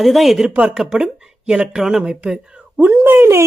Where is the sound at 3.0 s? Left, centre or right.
Right.